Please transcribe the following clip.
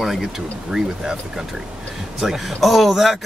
When I get to agree with half the country. It's like, oh, that